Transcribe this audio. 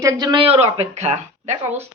এটার জন্যই ওর অপেক্ষা। দেখ অবস্থা।